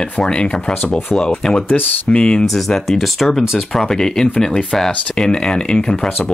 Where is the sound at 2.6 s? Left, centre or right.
Centre.